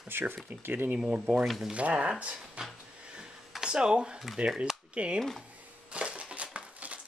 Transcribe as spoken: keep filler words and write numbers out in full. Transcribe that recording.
Not sure if we can get any more boring than that. So there is the game.